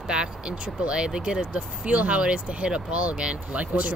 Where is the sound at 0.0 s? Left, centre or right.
Right.